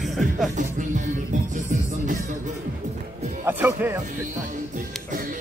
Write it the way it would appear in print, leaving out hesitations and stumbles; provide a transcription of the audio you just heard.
That's okay. That's good time.